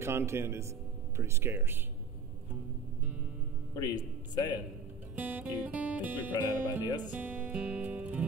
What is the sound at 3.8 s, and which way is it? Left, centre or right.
Speech, left.